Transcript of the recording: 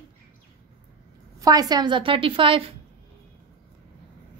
5 sevens are 35.